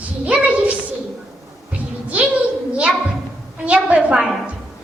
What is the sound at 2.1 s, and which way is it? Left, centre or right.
Speech, right.